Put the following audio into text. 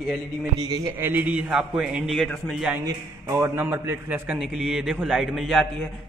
LED में दी गई है। LED आपको इंडिकेटर्स मिल जाएंगे और number plate flash करने के लिए देखो लाइट मिल जाती है।